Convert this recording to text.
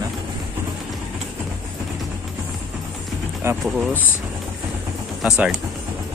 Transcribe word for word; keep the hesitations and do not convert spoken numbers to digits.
Tapos hazard.